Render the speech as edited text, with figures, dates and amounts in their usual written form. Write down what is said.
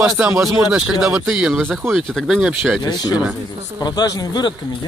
Вас там возможность, когда в АТН вы заходите, тогда не общайтесь с ними. С продажными выродками я